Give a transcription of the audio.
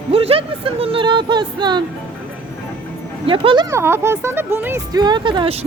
Vuracak mısın bunları Alparslan? Yapalım mı? Alparslan da bunu istiyor arkadaşlar.